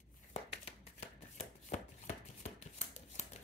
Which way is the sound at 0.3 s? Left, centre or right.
Left.